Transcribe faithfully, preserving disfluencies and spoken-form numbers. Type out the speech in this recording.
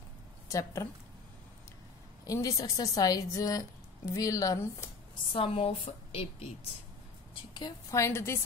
chapter. In this exercise we learn sum of A Ps. ठीक है, find this.